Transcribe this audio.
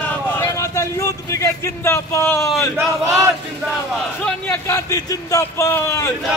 Sevadal youth brigade जिंदाबाद, जिंदाबाद, जिंदाबाद। सोनिया गांधी जिंदाबाद।